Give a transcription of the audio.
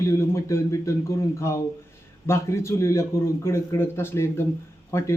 मटण बिटन करून खाव, भाकरी चुलीवल्या करून कडक कडक तसले एकदम हॉटेल.